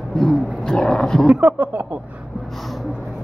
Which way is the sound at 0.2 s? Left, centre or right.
Centre.